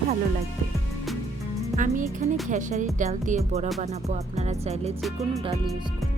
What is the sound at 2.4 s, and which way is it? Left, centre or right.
Speech, right.